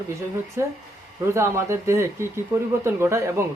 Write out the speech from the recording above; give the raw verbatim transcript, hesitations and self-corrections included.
বিষয় হচ্ছে রোজা আমাদের দেহে কি কি পরিবর্তন ঘটায় এবং।